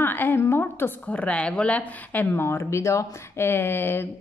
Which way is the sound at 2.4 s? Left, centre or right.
Left.